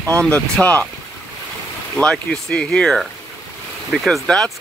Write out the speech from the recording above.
On the top, like you see here, because that's